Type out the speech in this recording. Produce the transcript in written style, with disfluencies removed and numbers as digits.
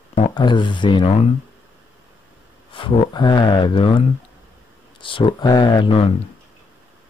مؤذن، فؤاد، سؤال.